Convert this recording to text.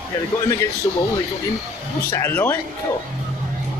Yeah, they got him against the wall. They got him. What's that, a light? Cool.